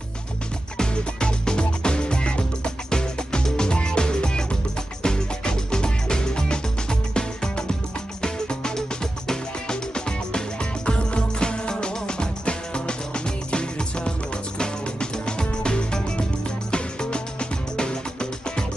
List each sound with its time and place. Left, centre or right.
0.7 s music: centre